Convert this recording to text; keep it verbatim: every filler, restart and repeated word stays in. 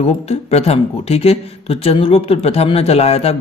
चंद्रगुप्त प्रथम को। ठीक है, तो चंद्रगुप्त प्रथम ने चलाया था।